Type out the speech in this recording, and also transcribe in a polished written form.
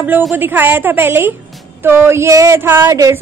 आप लोगों को दिखाया था पहले ही। तो ये था 150।